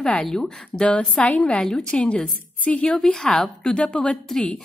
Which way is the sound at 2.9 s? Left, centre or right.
Centre.